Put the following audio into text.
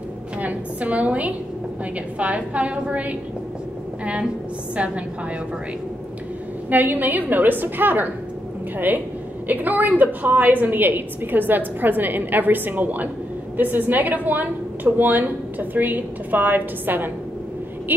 And similarly, I get 5 pi over 8 and 7 pi over 8. Now you may have noticed a pattern, okay? Ignoring the pi's and the 8's because that's present in every single one. This is -1 to 1 to 3 to 5 to 7.